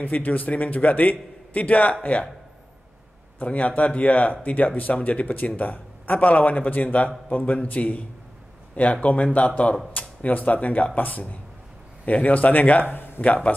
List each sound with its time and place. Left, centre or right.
0.0 s speech: left
3.3 s speech: left
9.0 s speech: left
12.9 s a sound: left
13.2 s speech: left